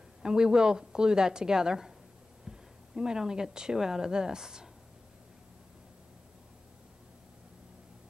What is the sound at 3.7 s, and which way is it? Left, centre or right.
Speech, centre.